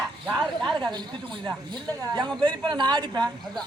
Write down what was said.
யாருக்காக நீ திட்டு முடியல? இல்லைங்க. எங்க பெரியப்பனை நான் அடிப்பேன்.